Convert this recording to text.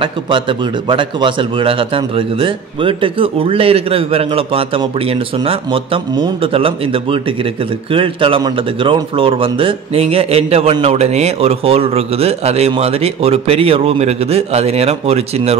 வடக்கு பார்த்த வீடு, வடக்கு வாசல் வீடாகத்தான் இருக்குது. வீட்டுக்கு உள்ளே இருக்கிற விவரங்களை பார்த்தோம் அப்படின்னு சொன்னால் மொத்தம் 3 தளம் இந்த வீட்டுக்கு இருக்குது. கீழ் தளம்ன்றது கிரவுண்ட் ஃப்ளோர் வந்து நீங்கள் என்டர் பண்ண உடனே ஒரு ஹால் இருக்குது. அதே மாதிரி ஒரு பெரிய ரூம் இருக்குது. அதே நேரம் ஒரு சின்ன